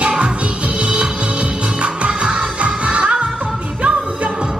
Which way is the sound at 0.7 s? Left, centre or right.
Right.